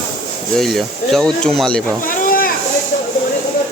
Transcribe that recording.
જોઈ લો, 1444 ભાવ.